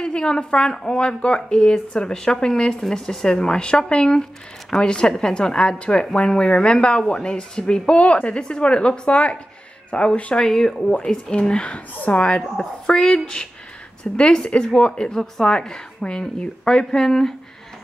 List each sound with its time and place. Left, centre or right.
0.0 s a woman's voice: left
10.4 s a woman's voice: centre; by 12.2 s left
12.2 s a woman's voice: left